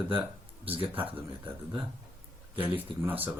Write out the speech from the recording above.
Bizga taqdim etadida dialektik munosabat.